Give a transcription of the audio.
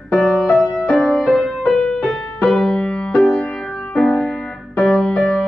(no speech)